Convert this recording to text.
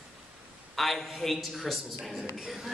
I hate Christmas music.